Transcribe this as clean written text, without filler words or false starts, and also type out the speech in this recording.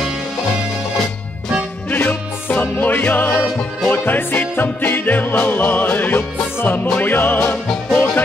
Ljubca moja, o kaj si tam ti delala, ljubca moja, o kaj.